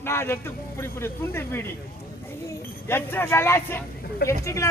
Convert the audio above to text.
நான் எடுத்து குடிக்கூடிய துண்டு பீடி எச்ச கலாசு. எச்சு.